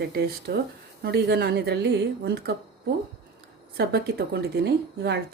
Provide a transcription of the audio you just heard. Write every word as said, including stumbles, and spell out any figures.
Taste. ನೋಡಿ, ಈಗ ನಾನು ಇದರಲ್ಲಿ ಒಂದು ಕಪ್ಪು ಸಬ್ಬಕ್ಕಿ ತೊಗೊಂಡಿದ್ದೀನಿ. ಈಗ.